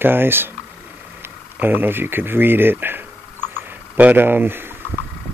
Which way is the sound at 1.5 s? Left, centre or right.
Right.